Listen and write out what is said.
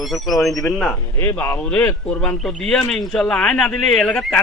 বছর কোরবানি দিবেন না? রে বাবু রে, কোরবান তো দিয়ে আমি ইনশাল্লাহ, আয় না দিলে এলাকাত।